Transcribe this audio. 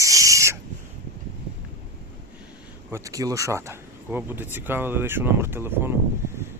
От такі лошата. Кого буде цікаво, лишу номер телефону.